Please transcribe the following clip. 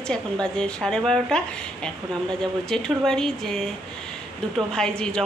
এখন বাজে 12:30। এখন আমরা যাব জেঠুর বাড়ি, যে দুটো ভাইজি।